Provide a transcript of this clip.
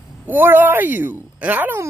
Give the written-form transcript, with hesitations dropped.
What are you? And I don't